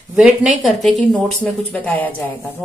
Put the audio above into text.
Wait नहीं करते कि नोट्स में कुछ बताया जाएगा।